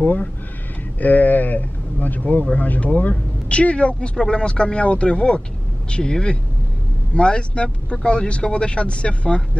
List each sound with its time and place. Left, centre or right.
0.0 s a man's voice: left